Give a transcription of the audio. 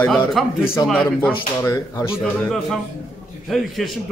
Tam insanların borçları, harçları. Bu durumda tam herkesin.